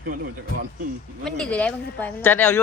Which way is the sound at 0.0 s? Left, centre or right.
Right.